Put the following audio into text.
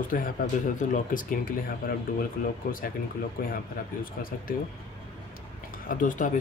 दोस्तों यहाँ पर आप देख सकते हो लॉक स्क्रीन के लिए यहाँ पर आप डुअल क्लॉक को, सेकंड क्लॉक को यहाँ पर आप यूज़ कर सकते हो। अब दोस्तों आप।